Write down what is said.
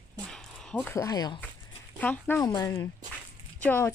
哇，好可爱哦！好，那我们就。